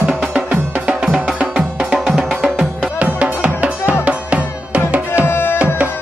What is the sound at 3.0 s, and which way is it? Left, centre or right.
Music, right.